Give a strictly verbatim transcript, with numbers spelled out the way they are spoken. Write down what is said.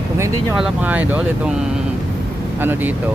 Kung hindi nyo alam mga idol, itong ano dito,